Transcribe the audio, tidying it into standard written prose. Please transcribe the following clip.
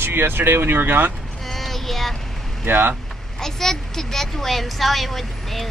You yesterday when you were gone? Yeah. Yeah. I said to Detway, I'm sorry I wasn't there.